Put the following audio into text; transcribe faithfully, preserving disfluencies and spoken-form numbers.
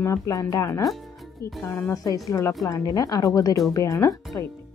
Plant ആണ്. ഈ കാണുന്ന സൈസിലുള്ള പ്ലാന്റിന് അറുപത് രൂപയാണ് റേറ്റ്.